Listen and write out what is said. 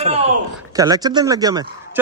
क्या लेक्चर देने लग गया मैं?